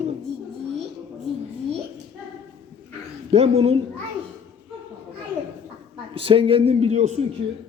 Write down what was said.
Ben bunun, sen kendin biliyorsun ki.